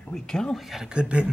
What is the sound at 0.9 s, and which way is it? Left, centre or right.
Speech, right.